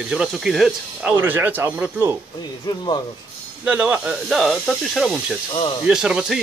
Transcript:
جبراتو كي لهت عاود رجعت عمرت له. اي جوج مرات. لا لا لا، عطاتو يشرب ومشات. هي شربت هي.